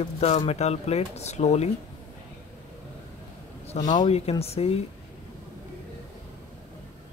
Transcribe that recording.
The metal plate slowly. So now you can see.